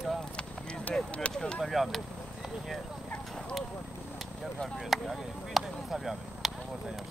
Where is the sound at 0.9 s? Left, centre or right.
Centre.